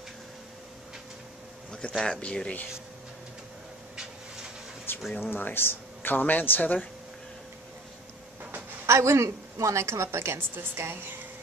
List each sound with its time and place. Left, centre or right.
1.7 s speech: centre
4.9 s a sound: left
5.3 s speech: left
8.8 s a woman's voice: right